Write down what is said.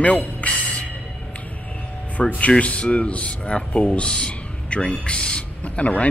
Milks, fruit juices, apples, drinks, and a range.